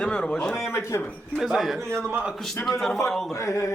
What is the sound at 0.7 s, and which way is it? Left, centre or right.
Speech, left.